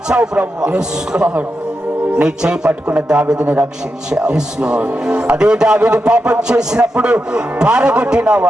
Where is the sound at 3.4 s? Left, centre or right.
Right.